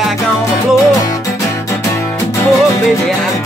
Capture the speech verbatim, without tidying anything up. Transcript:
Back on the floor. Oh, baby, I